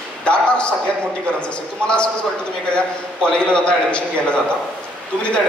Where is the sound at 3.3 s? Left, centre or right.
Left.